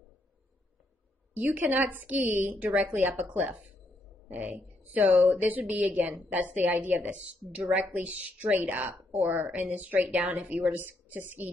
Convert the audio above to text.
You cannot ski directly up a cliff. Okay, so this would be, again, that's the idea of this, directly straight up, or and then straight down if you were to ski.